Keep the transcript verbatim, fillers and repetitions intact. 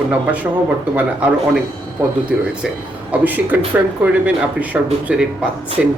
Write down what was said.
Number সহ বর্তমানে আরও অনেক পদ্ধতি রয়েছে। অবশ্যই কনফার্ম করে নেবেন আপনি সর্বোচ্চ রেট পাচ্ছেন।